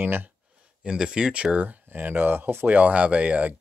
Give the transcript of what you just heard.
In the future, and hopefully I'll have a